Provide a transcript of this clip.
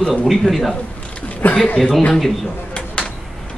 우리 편이다. 그게 대동단결이죠.